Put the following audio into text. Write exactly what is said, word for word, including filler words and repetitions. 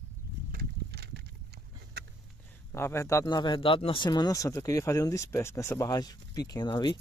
Na verdade, na verdade, na Semana Santa eu queria fazer um despesca nessa barragem pequena ali.